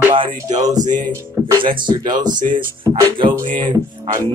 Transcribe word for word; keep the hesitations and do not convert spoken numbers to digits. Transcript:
Body dozing, cause extra doses. I go in, I'm.